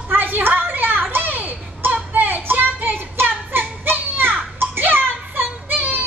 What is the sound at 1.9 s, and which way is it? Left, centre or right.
Child singing, right.